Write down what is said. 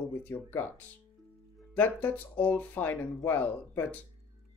With your gut. That's all fine and well, but